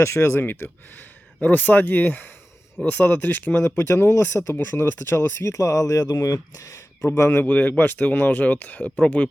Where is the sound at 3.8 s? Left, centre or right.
Left.